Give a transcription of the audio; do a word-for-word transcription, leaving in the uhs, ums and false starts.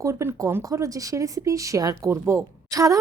করবেন কম খরচে সে recipe share করব। সাধারণ।